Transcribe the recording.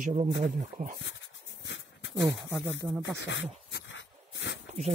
L'ombra d'aquò. Oh, ara dona passada.